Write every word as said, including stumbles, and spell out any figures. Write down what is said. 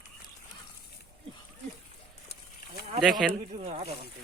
দেখেন।